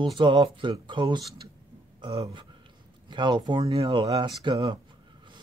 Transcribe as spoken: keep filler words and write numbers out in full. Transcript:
Off the coast of California, Alaska.